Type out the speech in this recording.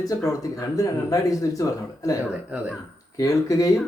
പ്രവർത്തിക്കുക. രണ്ടായിട്ട് ഈശോ തിരിച്ചു പറഞ്ഞോളൂ അല്ലേ? അതെ അതെ. കേൾക്കുകയും.